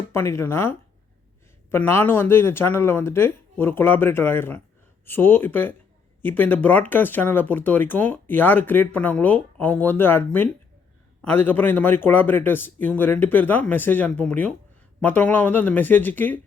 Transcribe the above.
பண்ணிட்டேன்னா இப்போ நானும் வந்து இந்த சேனலில் வந்துட்டு ஒரு கொலாபரேட்டர் ஆகிடுறேன். ஸோ இப்போ இந்த ப்ராட்காஸ்ட் சேனலை பொறுத்த வரைக்கும் யார் க்ரியேட் பண்ணாங்களோ அவங்க வந்து அட்மின், அதுக்கப்புறம் இந்த மாதிரி கொலாபரேட்டர்ஸ் இவங்க 2 பேர் தான் மெசேஜ் அனுப்ப முடியும். மற்றவங்களாம் வந்து அந்த மெசேஜுக்கு